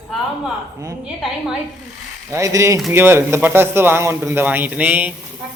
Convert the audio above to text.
ஆமா, இங்கே டைம் ஆயிடுச்சு. காயத்ரி, இங்கே வரு. இந்த பட்டாசு தான் வாங்க இருந்த, வாங்கிட்டனே.